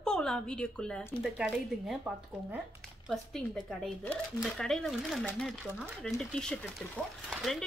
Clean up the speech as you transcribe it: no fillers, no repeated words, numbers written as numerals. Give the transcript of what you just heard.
போகலாம் வீடியோக்குள்ளே. இந்த கடை இதுங்க, பார்த்துக்கோங்க. ஃபஸ்ட்டு இந்த கடை இது. இந்த கடையில் வந்து நம்ம என்ன எடுத்தோம்னா 2 டிஷர்ட் எடுத்திருக்கோம். 2.